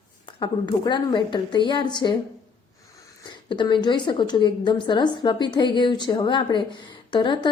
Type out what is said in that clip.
આપણું ઢોકળાનું બેટર તૈયાર છે. તો તમે જોઈ શકો છો કે એકદમ સરસ ફ્લફી થઈ ગયું છે. હવે આપણે તરત